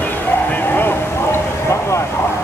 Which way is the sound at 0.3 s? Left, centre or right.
Left.